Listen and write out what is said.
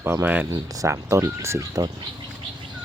ประมาณ 3 ต้น 4 ต้น